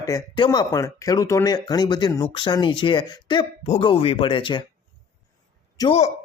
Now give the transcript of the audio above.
તેમાં પણ ખેડૂતોને ઘણી બધી નુકસાની છે તે ભોગવવી પડે છે. જો.